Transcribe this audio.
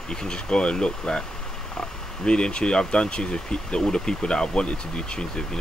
You can just go and look. Like, really and truly, I've done tunes with all the people that I've wanted to do tunes with. You